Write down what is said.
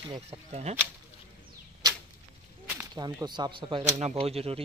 देख सकते हैं कि हमको साफ़ सफाई रखना बहुत ज़रूरी।